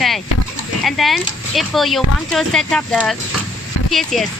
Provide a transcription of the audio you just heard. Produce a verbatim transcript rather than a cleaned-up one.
Okay, and then if you want to set up the pieces.